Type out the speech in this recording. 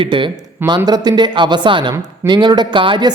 മന്ത്രത്തിന്റെ അവസാനം നിങ്ങളുടെ കാര്യ